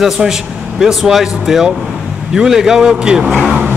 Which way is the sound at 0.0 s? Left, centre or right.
Centre.